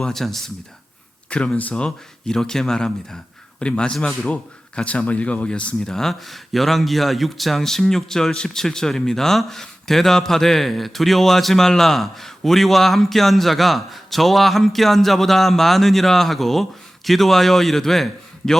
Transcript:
하지 않습니다. 그러면서 이렇게 말합니다. 우리 마지막으로 같이 한번 읽어보겠습니다. 열왕기하 6장 16절 17절입니다. 대답하되 두려워하지 말라. 우리와 함께한 자가 저와 함께한 자보다 많으니라 하고 기도하여 이르되.